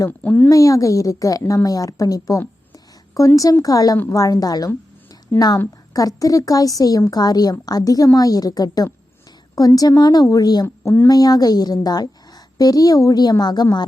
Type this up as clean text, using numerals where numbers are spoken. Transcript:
உண்மையாக இருக்க நம்மை அர்ப்பணிப்போம். கொஞ்சம் காலம் வாழ்ந்தாலும் நாம் கர்த்தருக்காய் செய்யும் காரியம் அதிகமாயிருக்கட்டும். கொஞ்சமான ஊழியம் உண்மையாக இருந்தால் பெரிய ஊழியமாக மாற.